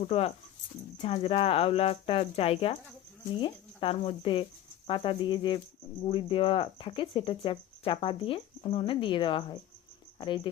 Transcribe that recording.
ছোটো ঝাঁঝরা আওলা একটা জায়গা নিয়ে তার মধ্যে পাতা দিয়ে যে গুঁড়ি দেওয়া থাকে সেটা চাপা দিয়ে উনুনে দিয়ে দেওয়া হয়। আর এই।